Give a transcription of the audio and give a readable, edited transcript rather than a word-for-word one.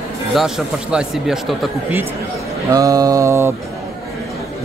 Даша пошла себе что-то купить.